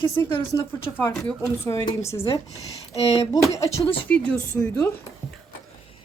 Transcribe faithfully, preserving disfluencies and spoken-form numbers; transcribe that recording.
Kesinlikle arasında fırça farkı yok. Onu söyleyeyim size. Ee, bu bir açılış videosuydu.